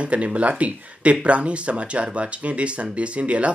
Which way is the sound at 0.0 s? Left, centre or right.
Right.